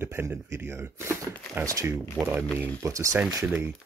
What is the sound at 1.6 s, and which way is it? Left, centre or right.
Speech, right.